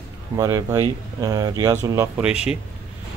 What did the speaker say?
हमारे भाई रियाजुल्लाह कुरैशी।